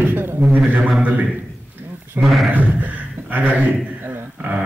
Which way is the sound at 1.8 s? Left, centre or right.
Right.